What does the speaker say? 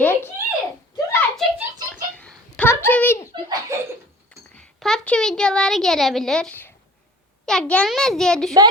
Dur lan, çek çek çek çek. PUBG videoları gelebilir. Ya gelmez diye düşünüyorum.